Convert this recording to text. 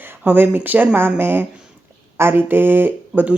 હવે મિક્સરમાં મેં આ રીતે બધું.